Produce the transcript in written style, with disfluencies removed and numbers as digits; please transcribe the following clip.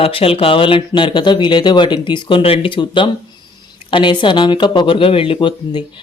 సాక్ష్యాలు కావాలంటున్నారు కదా, వీలైతే వాటిని తీసుకొని రండి చూద్దాం అనేసి అనామిక పొగరుగా వెళ్ళిపోతుంది.